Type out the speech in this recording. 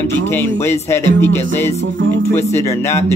MGK and Wiz had a peek at Liz, and twisted or not, the